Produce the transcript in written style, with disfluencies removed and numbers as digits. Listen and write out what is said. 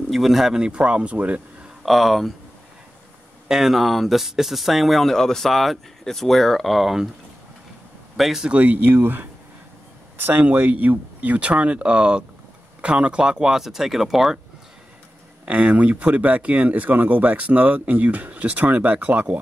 You wouldn't have any problems with it. It's the same way on the other side. It's where basically you, same way you turn it counterclockwise to take it apart, and when you put it back in, it's going to go back snug, and you just turn it back clockwise.